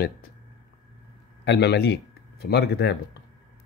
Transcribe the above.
المماليك في مرج دابق.